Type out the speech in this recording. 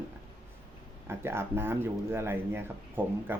อาจจะอาบน้ำอยู่หรืออะไรเงี้ยครับ ผมกับ